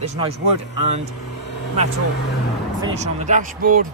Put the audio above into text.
This nice wood and metal finish on the dashboard.